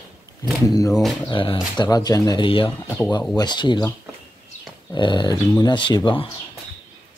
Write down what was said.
لأنه الدراجة النارية هو وسيلة المناسبة.